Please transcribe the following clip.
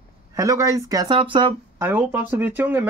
Hello guys, कैसे आप सब? I hope आप सभी अच्छे होंगे। मैं